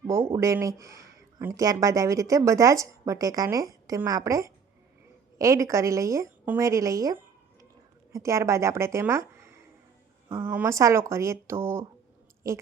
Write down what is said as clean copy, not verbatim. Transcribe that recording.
બહુ ઉડે નહીં. અને ત્યારબાદ આવી રીતે બધા જ બટેકાને તેમાં આપણે એડ કરી લઈએ, ઉમેરી લઈએ. ત્યારબાદ આપણે તેમાં મસાલો કરીએ તો એક.